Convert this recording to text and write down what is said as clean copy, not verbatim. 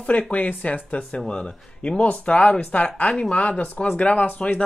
Frequência esta semana e mostraram estar animadas com as gravações da